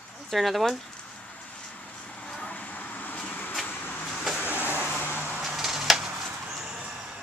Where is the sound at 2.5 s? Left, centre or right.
Left.